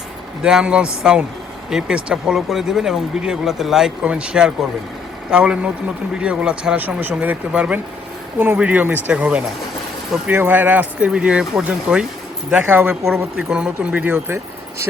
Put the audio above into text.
Dewanganj sound এই পেজটা follow করে দেবেন এবং ভিডিওগুলোতে like, comment, share করবেন। তাহলে নতুন নতুন ভিডিওগুলো ছাড়ার সঙ্গে সঙ্গে দেখতে পারবেন, কোনো ভিডিও মিস্টেক হবে না। তো প্রিয় ভাইরা, আজকের ভিডিও এ পর্যন্তই। দেখা হবে পরবর্তী কোনো নতুন ভিডিওতে।